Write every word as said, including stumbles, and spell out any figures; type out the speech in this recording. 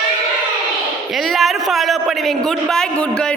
எல்லாரும் ஃபாலோ பண்ணுவீங்க. Good bye, good girl.